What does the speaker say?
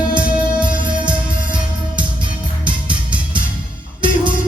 (no speech)